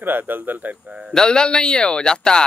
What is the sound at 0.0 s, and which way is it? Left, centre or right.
Speech, right.